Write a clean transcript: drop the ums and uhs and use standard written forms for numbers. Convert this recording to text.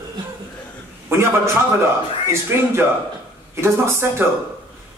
When you have a traveler, a stranger, he does not settle.